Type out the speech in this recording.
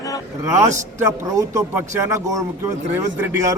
రాష్ట్ర ప్రభుత్వం పక్షాన గౌరవ ముఖ్యమంత్రి రేవంత్ రెడ్డి గారు.